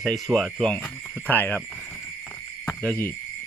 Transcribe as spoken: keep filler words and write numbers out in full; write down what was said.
ใส่สัวช่วงสุดท้ายครับ เดี๋ยวสิ